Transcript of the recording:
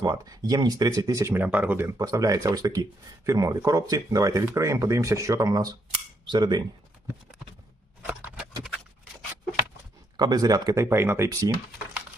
Вт. Ємність 30 тисяч мАч. Поставляється ось такі фірмові коробці. Давайте відкриємо, подивимося, що там у нас всередині. Кабель зарядки Type-A на Type-C.